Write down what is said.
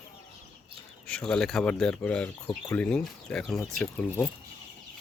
সকালে খাবার দেওয়ার পর আর খুব খুলিনি, তো এখন হচ্ছে খুলবো।